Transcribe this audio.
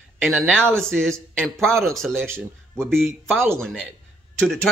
An analysis and product selection would be following that to determine.